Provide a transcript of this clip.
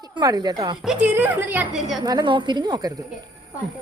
പാടില്ല കേട്ടോ. ഈ ചിരി വന്നിട്ട് ഞാൻ തിരിച്ചു. നല്ല തിരിഞ്ഞു നോക്കരുത്.